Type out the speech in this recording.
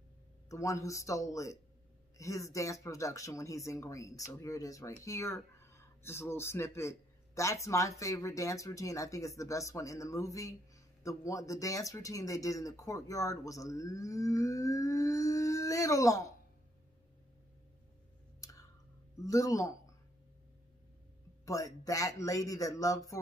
The one who stole it, his dance production when he's in green. So here it is right here. Just a little snippet. That's my favorite dance routine. I think it's the best one in the movie. The dance routine they did in the courtyard was a little long. Little long. But that lady that loved for